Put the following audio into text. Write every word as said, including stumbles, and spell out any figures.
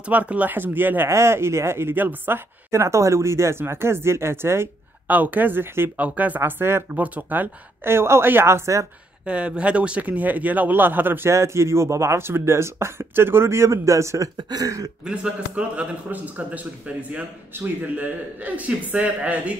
تبارك الله الحجم ديالها عائلي عائلي ديال بصح. كنعطوها الوليدات مع كاس ديال اتاي أو كاس ديال الحليب أو كاس عصير البرتقال أو اي عصير. آه هذا هو الشكل النهائي ديالها. والله الهضرة مشات لي اليوم ما عرفتش مناش تقولوا لي مناش. بالنسبة للكاسكروط غادي نخرج نتقدى شوية ال parisienne، شوية ديال شي بسيط عادي.